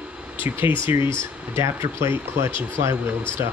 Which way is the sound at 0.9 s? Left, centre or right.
Right.